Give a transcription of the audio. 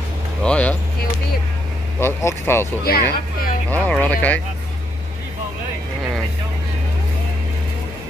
Oh, yeah. Tail beef. Oxtail sort of thing, yeah? Oxtail. Oh, right, okay.